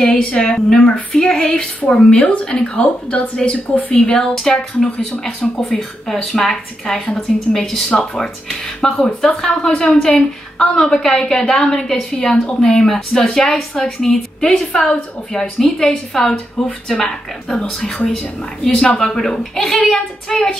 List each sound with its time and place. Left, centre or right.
0.0 s a woman's voice: centre
0.9 s a woman's voice: left
3.9 s a woman's voice: centre
5.8 s a woman's voice: centre